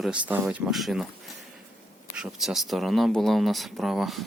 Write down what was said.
Переставити машину, щоб ця сторона була у нас права.